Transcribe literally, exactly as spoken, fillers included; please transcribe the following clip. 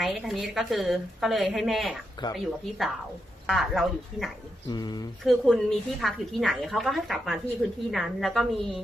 ทีนี้ก็คือก็เลยให้แม่ ครับ ไปอยู่กับพี่สาวว่าเราอยู่ที่ไหน อืม คือคุณมีที่พักอยู่ที่ไหนเขาก็ให้กลับมาที่พื้นที่นั้น แล้วก็มี